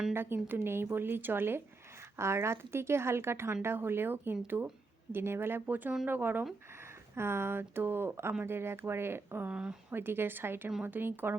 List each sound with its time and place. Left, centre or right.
0.1 s speech: right
2.1 s a woman's voice: right
9.5 s speech: centre
9.9 s speech: right